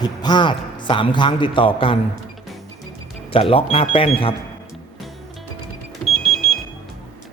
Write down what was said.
ผิดพลาด 3 ครั้งติดต่อกัน จะล็อกหน้าแป้นครับ